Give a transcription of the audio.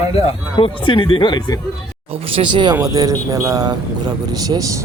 চিনি দিয়ে বানাইছে। অবশেষে আমাদের মেলা ঘোরাঘুরি শেষ।